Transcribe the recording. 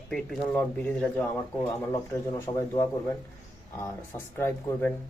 পেট pigeon লট bridge রাজা, আমার লফটের জন্য সবাই দোয়া করবেন আর সাবস্ক্রাইব করবেন।